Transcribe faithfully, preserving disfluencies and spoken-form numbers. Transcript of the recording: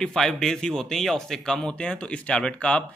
Five days ही होते हैं या उससे कम होते हैं, तो इस टैबलेट का आप।